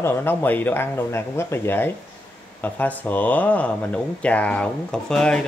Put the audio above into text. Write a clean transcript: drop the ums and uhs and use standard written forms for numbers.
Rồi nó nấu mì đồ ăn đồ này cũng rất là dễ. Và pha sữa, mình uống trà, uống cà phê.